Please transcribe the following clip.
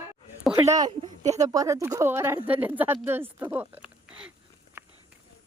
Golden ते आता परत तुका ओरडतले जात असतो.